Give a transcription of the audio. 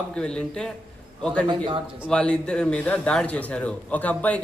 వెళ్ళింటే ఒకరికి వాళ్ళిద్దరి మీద దాడి చేశారు. ఒక అబ్బాయి.